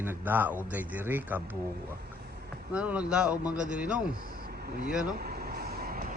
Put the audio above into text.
Nagdaob day diri kabuang. Ngano nagdaob man ka diri nong? Ayan, no.